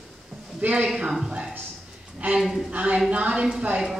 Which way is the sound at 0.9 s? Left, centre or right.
Centre.